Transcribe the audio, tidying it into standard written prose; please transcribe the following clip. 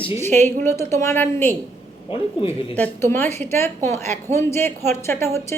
সেইগুলো তো তোমার আর নেই। অনেক কমিয়ে ফেলেছি। তা তোমার সেটা এখন যে খরচাটা হচ্ছে।